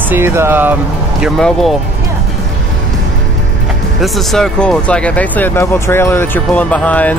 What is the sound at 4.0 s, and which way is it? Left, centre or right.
Speech, centre.